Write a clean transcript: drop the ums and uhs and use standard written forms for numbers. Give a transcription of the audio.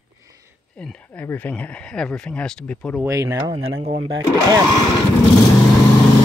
And everything has to be put away now, and then I'm going back to camp.